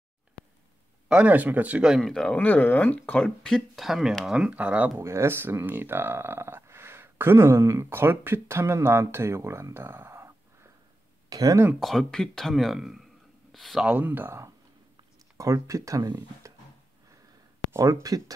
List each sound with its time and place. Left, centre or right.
1.0 s speech: centre
1.9 s speech: centre
2.3 s speech: left; by 4.5 s centre
4.5 s speech: centre
4.9 s speech: right
11.2 s speech: right
11.8 s speech: centre
13.8 s speech: right
15.3 s speech: right
17.7 s speech: right